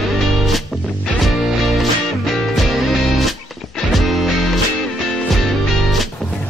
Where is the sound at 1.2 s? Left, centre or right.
Centre.